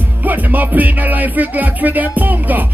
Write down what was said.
When them up in a life, we glad for them hunger.